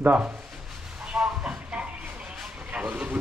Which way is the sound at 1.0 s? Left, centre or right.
Centre.